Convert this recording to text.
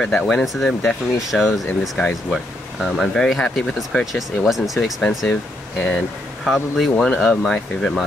That went into them definitely shows in this guy's work. I'm very happy with this purchase. It wasn't too expensive and probably one of my favorite models.